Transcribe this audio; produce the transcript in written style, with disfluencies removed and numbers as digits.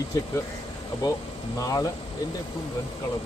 Check. അപ്പോൾ നാളെ എന്റെ എപ്പോഴും റെഡ് കളർ.